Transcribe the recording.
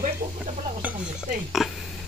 May pupunta pala ako sa Mangustay.